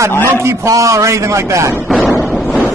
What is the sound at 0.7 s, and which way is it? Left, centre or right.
A man's voice, right.